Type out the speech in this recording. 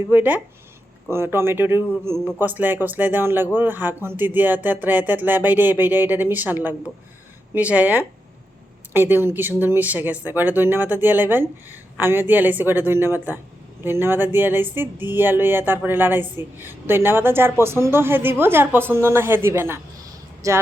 এটা টমেটোটি কসলায় কসলায় দেওয়ান লাগবো, হা খুন্তি দিয়া তেতলায় তেতলায় বাইরে বাইরে এটারে মিশান লাগবো। মিশাইয়া এই দেখুন কি সুন্দর মিশা গেছে। কয়টা ধনিয়া পাতা দিয়া লাইবেন, আমিও দিয়া লাইছি কয়টা ধনিয়া পাতা। ধনিয়া পাতা দিয়া লাইছি, দিয়া লইয়া তারপরে লড়াইছি। ধনিয়া পাতা যার পছন্দ হে দিব, যার পছন্দ না হে দিবে না। যার।